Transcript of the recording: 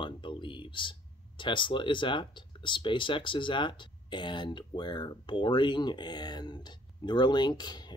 Believes Tesla is at, SpaceX is at, and where Boring and Neuralink